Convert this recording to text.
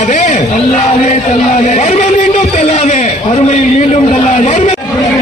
தள்ளாதே, தள்ளாதே. வறுமை மீண்டும் தள்ளாதே. வறுமையில் மீண்டும் தள்ளாதே.